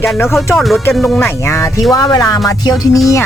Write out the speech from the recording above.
กันเนอะเขาจอดรถกันตรงไหนอะที่ว่าเวลามาเที่ยวที่นี่อะ